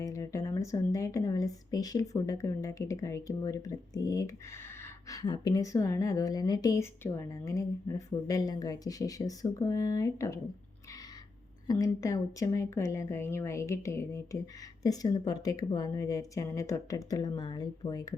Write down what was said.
കേട്ടോ. നമ്മൾ സ്വന്തമായിട്ട് നമ്മൾ സ്പെഷ്യൽ ഫുഡൊക്കെ ഉണ്ടാക്കിയിട്ട് കഴിക്കുമ്പോൾ ഒരു പ്രത്യേക ഹാപ്പിനെസ്സുമാണ്, അതുപോലെ തന്നെ ടേസ്റ്റുമാണ്. അങ്ങനെ ഞങ്ങൾ ഫുഡെല്ലാം കഴിച്ച ശേഷം സുഖമായിട്ട് ഉറങ്ങി. അങ്ങനത്തെ ആ ഉച്ചമയക്കമെല്ലാം കഴിഞ്ഞ് വൈകിട്ട് എഴുന്നേറ്റ് ജസ്റ്റ് ഒന്ന് പുറത്തേക്ക് പോകാമെന്ന് വിചാരിച്ച് അങ്ങനെ തൊട്ടടുത്തുള്ള മാളിൽ പോയി.